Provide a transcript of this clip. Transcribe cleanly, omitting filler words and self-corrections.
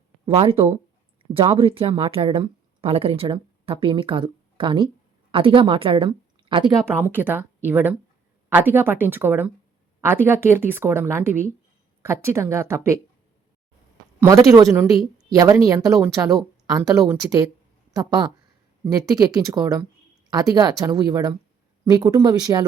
వారితో జాబురీత్యా మాట్లాడడం, పలకరించడం తప్పేమీ కాదు. కానీ అతిగా మాట్లాడడం, అతిగా ప్రాముఖ్యత ఇవ్వడం, అతిగా పట్టించుకోవడం, అతిగా కేర్ తీసుకోవడం లాంటివి ఖచ్చితంగా తప్పే. మొదటి రోజు నుండి ఎవరిని ఎంతలో ఉంచాలో అంతలో ఉంచితే తప్ప నెత్తికి ఎక్కించుకోవడం, అతిగా చనువు ఇవ్వడం, మీ కుటుంబ విషయాలు.